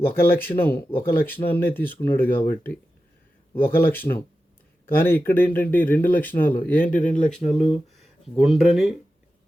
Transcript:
ఒక లక్షణాన్నే తీసుకున్నాడు కాబట్టి ఒక లక్షణం. కానీ ఇక్కడ ఏంటంటే రెండు లక్షణాలు. ఏంటి రెండు లక్షణాలు? గుండ్రని.